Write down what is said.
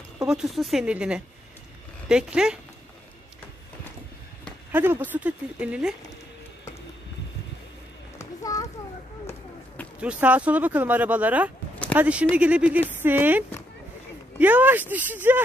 Baba tutsun senin elini. Bekle. Hadi baba tut elini. Dur sağa sola bakalım arabalara. Hadi şimdi gelebilirsin. Yavaş düşeceğim.